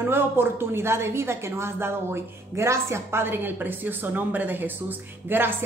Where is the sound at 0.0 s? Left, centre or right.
Right.